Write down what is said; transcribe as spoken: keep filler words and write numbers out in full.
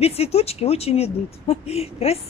Цветочки очень идут. Красиво.